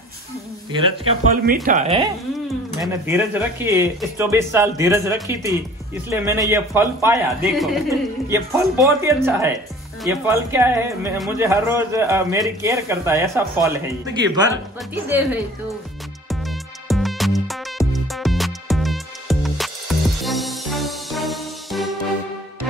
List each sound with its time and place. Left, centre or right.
0.7 s speech: centre
1.3 s speech: right
2.8 s speech: centre
16.3 s music: centre